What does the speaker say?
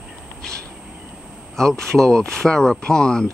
Outflow of Farrah Pond.